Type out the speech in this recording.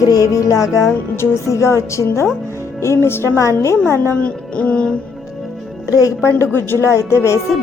Gravy లాగా జ్యూసీగా వచ్చిందో. ఈ మిశ్రమాన్ని మనం రేగిపండు గుజ్జులో అయితే వేసి.